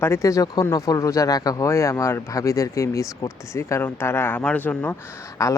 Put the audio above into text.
বাড়িতে যখন নফল রোজা রাখা হয় আমার ভাবিদেরকে মিস করতেছি, কারণ তারা আমার জন্য আলাদা।